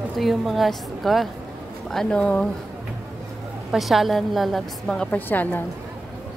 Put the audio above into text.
Ito yung mga ano, pasyalan, lalabs, mga pasyalan.